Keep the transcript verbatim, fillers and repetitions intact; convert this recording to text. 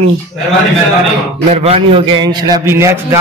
मेहरबानी मेहरबानी हो गया। इंशाल्लाह अभी नेक्स्ट।